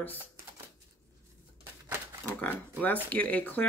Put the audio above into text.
Okay, let's get a